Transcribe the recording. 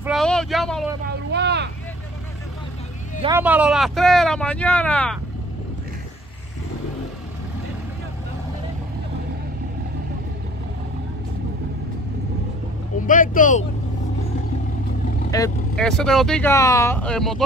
Inflador, llámalo de madrugada. Llámalo a las 3 de la mañana. Humberto, ese Toyotica, el motor.